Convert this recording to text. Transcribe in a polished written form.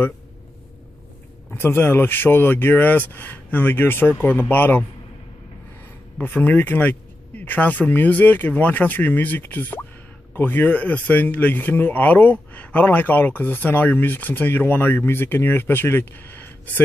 Sometimes I like show the Gear S and the gear circle in the bottom. But from here you can like transfer music. If you want to transfer your music, just go here and send, like you can do auto. I don't like auto because it send all your music. Sometimes you don't want all your music in here, especially like say.